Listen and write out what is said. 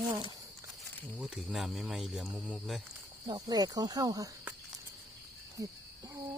โอ้ ถืกน้ำใหม่ๆ เหลือมมุบๆ เลย ดอกแรกของเฮาค่ะ โอ้